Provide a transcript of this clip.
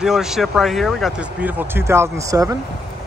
Dealership right here, we got this beautiful 2007.